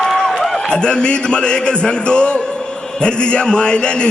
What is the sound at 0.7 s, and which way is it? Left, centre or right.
A man's voice, left.